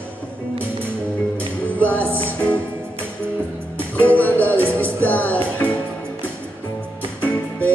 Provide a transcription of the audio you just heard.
Vas jugando a despistar.